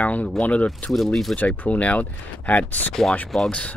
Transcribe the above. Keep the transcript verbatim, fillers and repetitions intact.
One of the two of the leaves which I pruned out had squash bugs.